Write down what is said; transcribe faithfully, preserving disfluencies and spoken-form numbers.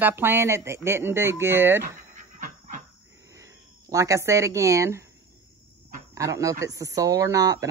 I planted that didn't do good. Like I said again, I don't know if it's the soil or not, but